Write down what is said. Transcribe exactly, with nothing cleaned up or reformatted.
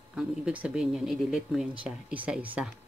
Ang ibig sabihin yan, i-delete mo yan siya isa-isa.